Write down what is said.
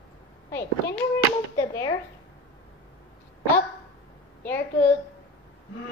Wait, can you remove the bears? Nope. They're good.